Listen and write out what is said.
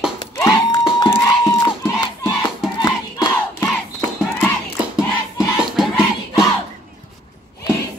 Yes, we're ready. Yes, yes, we're ready. Go. Yes, we're ready. Yes, yes, we're ready. Go.